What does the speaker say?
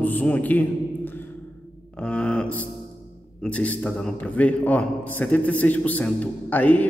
Zoom aqui. Não sei se está dando para ver. Ó, 76%. Aí.